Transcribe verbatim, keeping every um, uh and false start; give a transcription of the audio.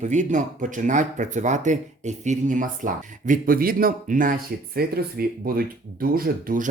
Відповідно, починають працювати ефірні масла. Відповідно, наші цитрусові будуть дуже-дуже.